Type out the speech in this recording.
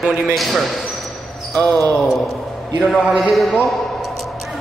One you make first. Oh, you don't know how to hit a ball?